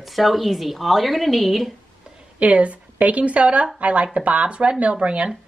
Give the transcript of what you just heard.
It's so easy. All you're gonna need is baking soda. I like the Bob's Red Mill brand.